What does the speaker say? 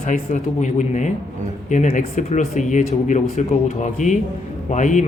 4x가 또 보이고 있네. 얘는 x 플러스 2의 제곱이라고 쓸 거고 더하기 y.